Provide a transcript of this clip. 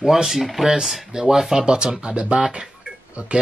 Once you press the Wi-Fi button at the back, okay.